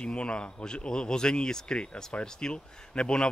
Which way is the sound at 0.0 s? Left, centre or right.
Left.